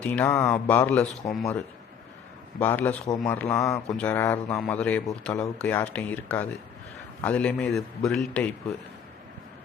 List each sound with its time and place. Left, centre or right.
0.0 s speech: centre